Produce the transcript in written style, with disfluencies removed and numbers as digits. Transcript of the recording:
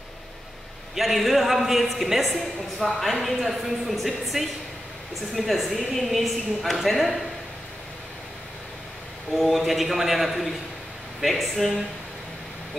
Ja, die Höhe haben wir jetzt gemessen, und zwar 1,75 Meter. Es ist mit der serienmäßigen Antenne. Und ja, die kann man ja natürlich wechseln.